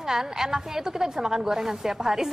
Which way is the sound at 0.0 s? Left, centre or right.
Centre.